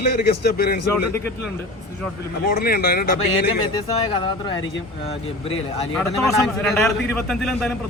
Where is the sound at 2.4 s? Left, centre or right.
Left.